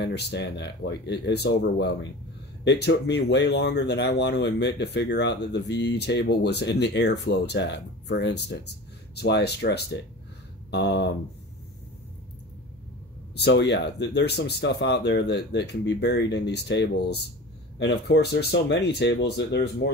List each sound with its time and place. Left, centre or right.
0.0 s speech: left
13.4 s speech: left